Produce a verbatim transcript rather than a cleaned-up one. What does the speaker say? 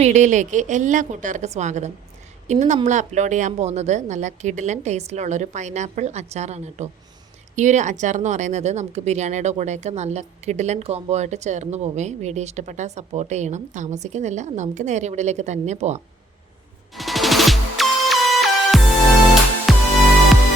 വീഡിയോയിലേക്ക് എല്ലാ കൂട്ടുകാർക്കും സ്വാഗതം. ഇന്ന് നമ്മൾ അപ്ലോഡ് ചെയ്യാൻ പോകുന്നത് നല്ല കിടിലൻ ടേസ്റ്റിലുള്ളൊരു പൈനാപ്പിൾ അച്ചാറാണ് കേട്ടോ. ഈ ഒരു അച്ചാറെന്ന് പറയുന്നത് നമുക്ക് ബിരിയാണിയുടെ കൂടെയൊക്കെ നല്ല കിടിലൻ കോംബോ ആയിട്ട് ചേർന്ന് പോവേ. വീഡിയോ ഇഷ്ടപ്പെട്ടാൽ സപ്പോർട്ട് ചെയ്യണം. താമസിക്കുന്നില്ല, നമുക്ക് നേരെ വീഡിയോയിലേക്ക് തന്നെ പോവാം.